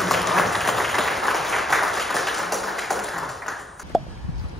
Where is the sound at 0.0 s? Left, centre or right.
Centre.